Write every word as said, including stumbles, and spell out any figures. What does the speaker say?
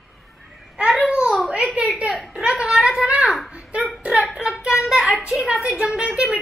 अरे वो एक ट्रक आ रहा था ना, तो ट्रक ट्रक के अंदर अच्छी खासी जंगल की।